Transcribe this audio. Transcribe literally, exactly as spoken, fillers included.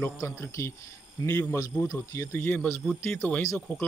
लोकतंत्र की नींव मजबूत होती है। तो ये मजबूती तो वहीं से खोखला।